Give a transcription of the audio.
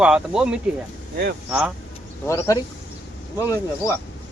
આ તો બહુ મીઠી છે. એમ? હા, ઘર ખરી બહુ મીઠી છે ફુવા.